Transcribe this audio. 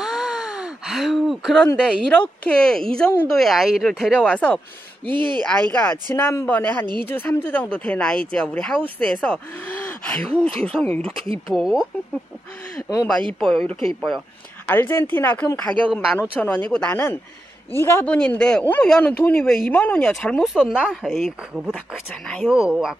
아유, 그런데 이렇게 이 정도의 아이를 데려와서 이 아이가 지난번에 한 2주, 3주 정도 된 아이지요. 우리 하우스에서. 아유, 세상에 이렇게 이뻐. 막 이뻐요. 이렇게 이뻐요. 아르헨티나 금 가격은 15,000원이고 나는 이 가분인데, 어머, 야는 돈이 왜 2만원이야? 잘못 썼나? 에이, 그거보다 크잖아요.